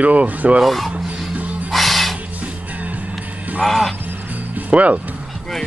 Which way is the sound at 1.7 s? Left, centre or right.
Centre.